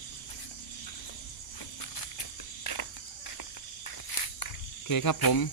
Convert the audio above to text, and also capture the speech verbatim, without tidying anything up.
โอเคครับผม